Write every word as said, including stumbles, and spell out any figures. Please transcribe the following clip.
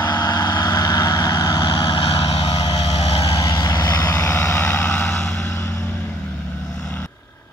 (no speech)